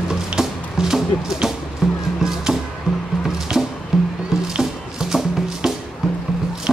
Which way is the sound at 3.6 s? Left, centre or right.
Centre.